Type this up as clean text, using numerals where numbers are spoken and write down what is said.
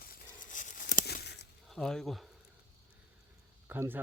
아이고, 감사.